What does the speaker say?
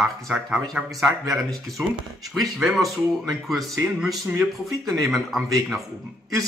Nachgesagt habe. Ich habe gesagt, wäre nicht gesund. Sprich, wenn wir so einen Kurs sehen, müssen wir Profite nehmen am Weg nach oben. Ist